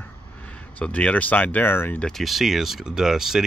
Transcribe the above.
So the other side there that you see is the city.